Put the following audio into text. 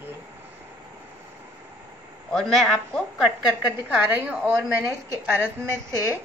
और मैं आपको कट कर कर दिखा रही हूँ। और मैंने इसके अर्ज़ में से।